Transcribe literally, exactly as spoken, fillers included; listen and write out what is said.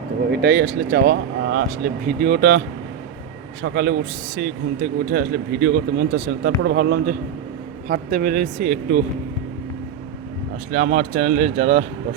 তো এটাই আসলে চাওয়া। আসলে ভিডিওটা সকালে উঠছি, ঘুম থেকে উঠে আসলে ভিডিও করতে মন চাচ্ছে না, তারপরে ভাবলাম যে হাঁটতে বেরিয়েছি একটু। আসলে আমার চ্যানেলের যারা।